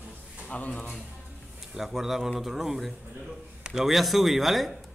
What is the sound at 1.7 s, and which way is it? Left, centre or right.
A man's voice, centre.